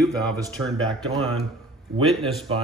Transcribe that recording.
Valve is turned back on, witnessed by